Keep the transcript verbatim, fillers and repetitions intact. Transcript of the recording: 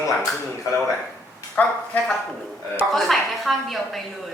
ข้างหลังครึ่งนึงเขาเรียกว่าอะไร ก็แค่ทัดหู เออ ก็ใส่แค่ข้างเดียวไปเลย